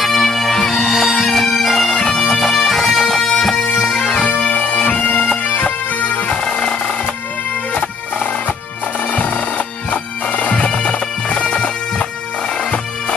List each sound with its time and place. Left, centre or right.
0.0 s bagpipes: centre
4.3 s bagpipes: left
9.8 s bagpipes: left